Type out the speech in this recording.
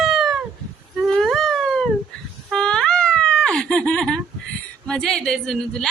मजा येते सोनू तुला?